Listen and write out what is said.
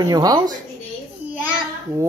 New house? Yeah.